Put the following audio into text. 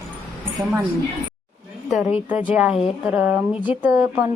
असं मान्य. तर इथं जे आहे, तर मी जिथं पण.